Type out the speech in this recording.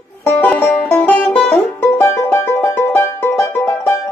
(no speech)